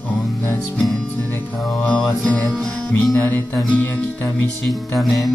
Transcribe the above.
同じメンツで顔合わせ、見慣れた見飽きた見知ったメン。